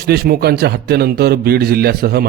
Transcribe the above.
देशमुखांच्या हत्येनंतर बीड जिल्ह्यासह.